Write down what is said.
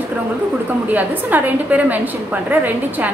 இருக்கிறவங்களுக்கு கொடுக்க முடியாது. ஸோ நான் ரெண்டு பேரை மென்ஷன் பண்ணுறேன், ரெண்டு சேனல்.